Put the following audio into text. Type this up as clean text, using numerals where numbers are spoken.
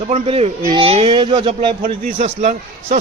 પણ પેલી એ જો ચપલાય ફરીથી સસલા.